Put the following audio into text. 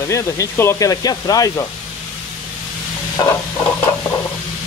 Tá vendo? A gente coloca ela aqui atrás, ó.